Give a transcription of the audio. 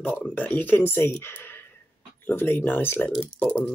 Bottom, but you can see lovely, nice little bottom.